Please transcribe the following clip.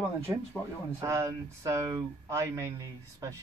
Go on then, James, what do you want to say? So I mainly specialise.